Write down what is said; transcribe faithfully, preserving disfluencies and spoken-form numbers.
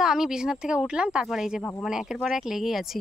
আমি বিছানার থেকে উঠলাম, তারপরে এই যে বাবু, মানে একের পর এক লেগেই আছি।